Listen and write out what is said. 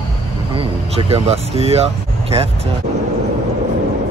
Chicken bastilla, kefta.